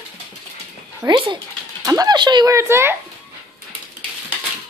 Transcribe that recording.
Where is it? I'm not gonna show you where it's at.